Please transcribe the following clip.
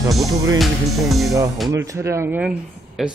자, 모토브레인즈 김태형입니다. 오늘 차량은